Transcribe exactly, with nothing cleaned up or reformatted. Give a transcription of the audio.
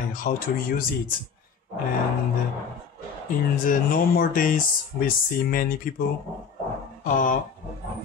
How to use it. And in the normal days, we see many people are.